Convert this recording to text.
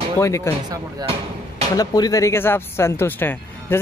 कोई दिक्कत नहीं, सब उड़ जा रहे हैं। मतलब पूरी तरीके से आप संतुष्ट हैं। जैसे।